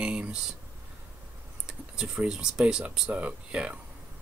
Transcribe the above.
Games to free some space up, so yeah.